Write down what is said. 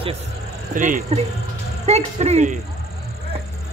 6-3. 6-3. 3.